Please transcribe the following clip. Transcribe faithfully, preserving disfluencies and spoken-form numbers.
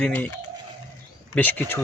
দিনই বেশ কিছু।